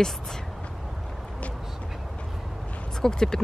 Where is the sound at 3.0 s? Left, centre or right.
Centre.